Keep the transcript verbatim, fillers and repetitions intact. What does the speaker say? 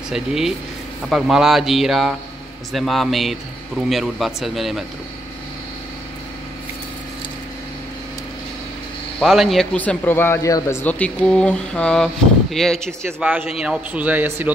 Sedí. A pak malá díra zde má mít v průměru dvacet milimetrů. Pálení jeklu jsem prováděl bez dotyku, je čistě zvážení na obsluze, jestli do